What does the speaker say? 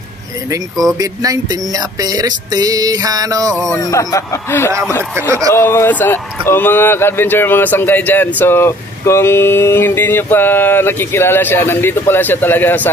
Ining COVID-19 nga peristihanon. Salamat. O mga ka-adventure, mga sangkay dyan. So, kung hindi niyo pa nakikilala siya, nandito pala siya talaga sa